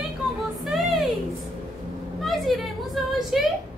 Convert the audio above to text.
Bem com vocês? Nós iremos hoje.